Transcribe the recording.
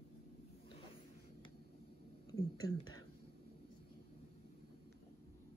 Me encanta.